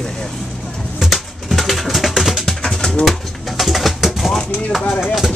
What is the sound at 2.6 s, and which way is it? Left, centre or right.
Bird, centre.